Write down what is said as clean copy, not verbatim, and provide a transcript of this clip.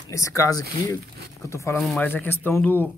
Nesse caso aqui, o que eu tô falando mais é a questão do...